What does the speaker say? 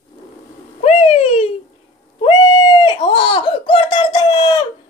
Whee! Whee! Oo, kurtardım.